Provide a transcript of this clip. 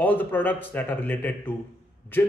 All the products that are related to gym.